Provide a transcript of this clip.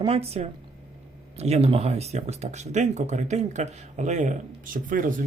Інформація. Я намагаюся якось так швиденько, коротенько, але щоб ви розуміли.